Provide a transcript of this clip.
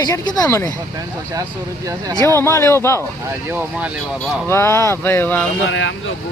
શેઠ કીધા મને. 300-400 રૂપિયા છે. જેવો માલ એવો ભાવ. હા, જેવો માલ એવા ભાવ. વાહ ભાઈ વાહ. તમારે આમ જો.